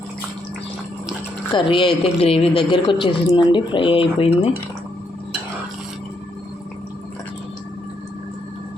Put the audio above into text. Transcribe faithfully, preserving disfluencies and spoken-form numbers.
Curry అయితే gravy దగ్గరకు వచ్చేసిందండి, ఫ్రై అయిపోయింది.